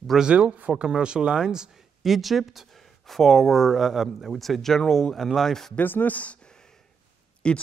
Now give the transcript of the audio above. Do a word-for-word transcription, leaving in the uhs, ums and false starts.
Brazil for commercial lines, Egypt for our, I would say, general and life business. It's.